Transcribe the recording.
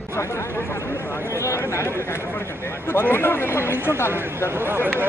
నిల్చుంటాను.